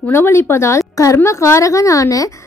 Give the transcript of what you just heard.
உணவளிப்பதால் கர்மகாரகனான